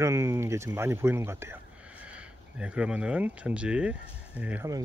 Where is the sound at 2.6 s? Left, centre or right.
Centre.